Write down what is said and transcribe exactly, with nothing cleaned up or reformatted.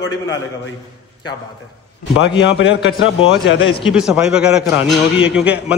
Body बना लेगा भाई, क्या बात है। बाकी यहाँ पर यार कचरा बहुत ज़्यादा है, इसकी भी सफाई वगैरह करानी होगी ये, क्योंकि।